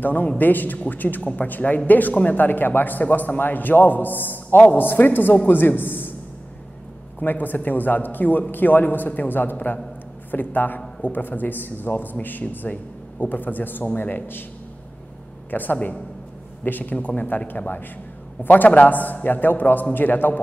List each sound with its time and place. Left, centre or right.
0.0 s a man's voice: left
7.2 s a man's voice: left
15.5 s a man's voice: left
16.9 s a man's voice: left